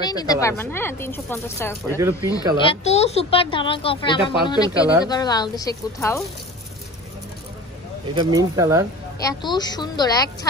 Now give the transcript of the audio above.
নিতে পারবেন। হ্যাঁ, 350 টাকা করে। এটা হলো পিঙ্ক কালার। এত সুপার ধামাকা অফার আমার মনে হয় না কেউ দিতে পারবে বাংলাদেশে কোথাও। এটা মিন্ট কালার। এত সুন্দর এক।